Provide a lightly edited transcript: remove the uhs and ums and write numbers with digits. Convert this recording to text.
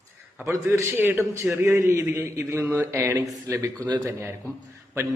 അപ്പോൾ തീർച്ചയായിട്ടും ചെറിയൊരു രീതിയിൽ ഇതിൽ നിന്ന് ഏണിങ്സ് ലഭിക്കുന്നത് തന്നെയായിരിക്കും. അപ്പം.